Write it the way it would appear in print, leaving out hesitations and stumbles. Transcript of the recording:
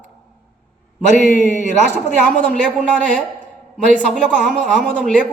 మరి రాష్ట్రపతి ఆమోదం లేకుండానే, మరి సభ్యులకు ఆమోదం లేకుండా.